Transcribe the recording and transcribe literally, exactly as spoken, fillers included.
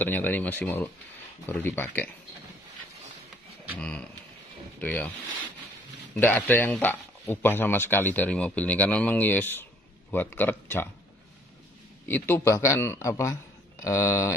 Ternyata ini masih mau baru dipakai. Hmm, itu ya. Nggak ada yang tak ubah sama sekali dari mobil ini karena memang yes buat kerja. Itu bahkan apa eh,